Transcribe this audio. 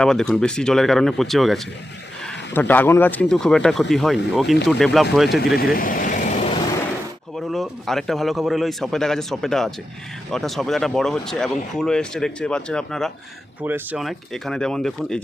আবার দেখুন বেশি জলের কারণে পচেও গেছে। অর্থাৎ ড্রাগন গাছ কিন্তু খুব একটা ক্ষতি হয়নি, ও কিন্তু ডেভেলপ হয়েছে ধীরে ধীরে। খবর হলো, আরেকটা ভালো খবর হলো এই সফেদা গাছে সফেদা আছে, অর্থাৎ সফেদাটা বড় হচ্ছে এবং ফুলও এসছে, দেখতে পাচ্ছেন আপনারা ফুল এসছে অনেক। এখানে যেমন দেখুন এই।